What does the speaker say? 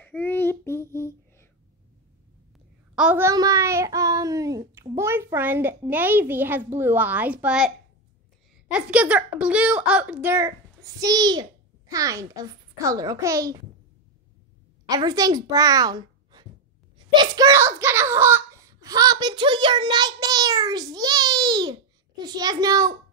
Creepy. Although my boyfriend, Navy, has blue eyes, but that's because they're blue, they're sea kind of color, okay? Everything's brown. This girl's gonna hop into your nightmares! Yay! Because she has no